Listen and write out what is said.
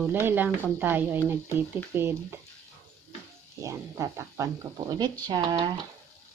Gulay lang kung tayo ay nagtitipid. Ayan, tatakpan ko po ulit siya.